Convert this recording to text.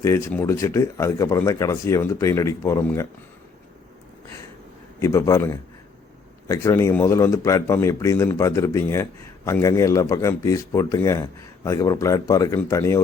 தேய்ச்சி முடிச்சுட்டு அதுக்கப்புறம் தான் கடைசியை வந்து பெயிண்ட் அடிக்க போகிறோமுங்க. இப்போ பாருங்கள், ஆக்சுவலாக நீங்கள் முதல்ல வந்து பிளாட்ஃபார்ம் எப்படி இருந்துன்னு பார்த்துருப்பீங்க. அங்கங்கே எல்லா பக்கம் பீஸ் போட்டுங்க. அதுக்கப்புறம் பிளாட்ஃபார்முக்குன்னு தனியாக.